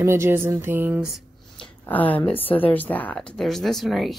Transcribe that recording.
Images and things. So there's that. There's this one right